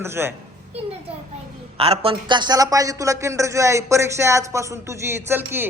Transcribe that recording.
Joy. Kinder Joy पाहिजे. अरे पण कशाला पाहिजे तुला किंडर जॉय? परीक्षा आहे आजपासून तुझी, चल की.